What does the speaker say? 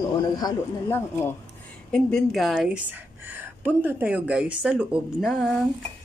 Oh, naghalo na lang, oh. And then guys, punta tayo guys sa loob ng